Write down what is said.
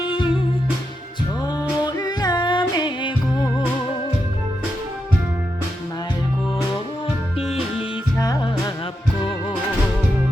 졸라매고 말고삐 잡고.